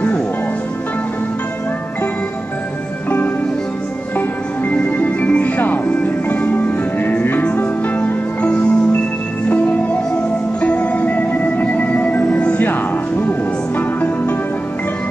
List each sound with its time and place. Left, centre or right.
4.6 s music: left
12.3 s music: left
13.7 s music: left